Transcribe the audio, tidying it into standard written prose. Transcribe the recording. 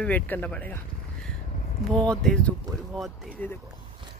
Wait करना पड़ेगा। बहुत तेज़ धूप हो रही, बहुत तेज़ है देखो।